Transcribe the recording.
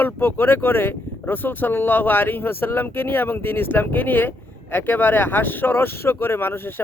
গল্প করে করে রসুল সাল্লাল্লাহু আলাইহি ওয়াসাল্লামকে নিয়ে এবং দ্বীন ইসলামকে নিয়ে একেবারে হাস্যরস্য করে মানুষের।